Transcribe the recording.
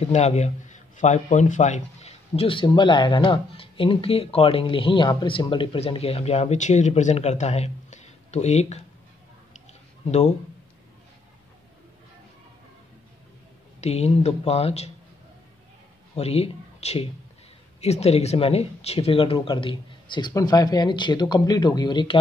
कितना आ गया 5.5। जो सिंबल आएगा ना इनके अकॉर्डिंगली ही यहाँ पर सिंबल रिप्रेजेंट किया। अब यहाँ पे 6 रिप्रेजेंट करता है तो 1 2 3 2 5 और ये 6। इस तरीके से मैंने 6 फिगर ड्रॉ कर दी। 6.5 है यानी 6 तो कंप्लीट होगी। और ये क्या।